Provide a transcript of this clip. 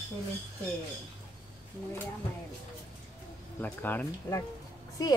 ¿Cómo se llama? La carne. Sí,